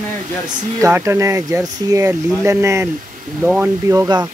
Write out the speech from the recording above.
है, Jersey. Cotton है, Jersey है, लीलन है, लॉन भी होगा।